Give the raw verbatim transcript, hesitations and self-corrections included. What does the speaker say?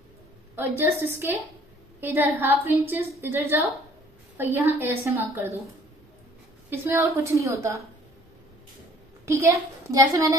और जस्ट इसके इधर हाफ इंच इधर जाओ और यहाँ ऐसे मार्क कर दो। इसमें और कुछ नहीं होता, ठीक है। जैसे मैंने।